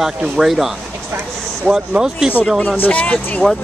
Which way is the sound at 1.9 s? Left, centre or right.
Centre.